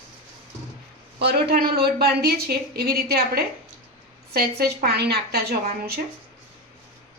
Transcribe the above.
પરોઠાનો લોટ બાંધીએ છીએ એવી રીતે આપણે સહેજ સહેજ પાણી નાખતા જવાનું છે.